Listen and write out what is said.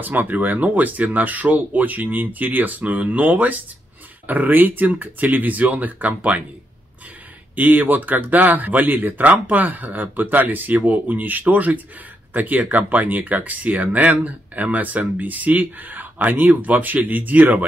Просматривая новости, нашел очень интересную новость. Рейтинг телевизионных компаний. И вот когда валили Трампа, пытались его уничтожить, такие компании, как CNN, MSNBC, они вообще лидировали.